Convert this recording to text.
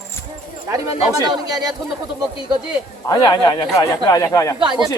날이면 날마다 오는 게 아니야. 돈 놓고 돈 먹기 이거지? 아니야, 아니야, 아니야. 그거 아니야, 그거 아니야, 그거 아니야. 그거 아니야. 혹시.